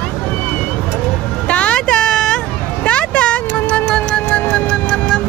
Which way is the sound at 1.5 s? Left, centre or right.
Centre.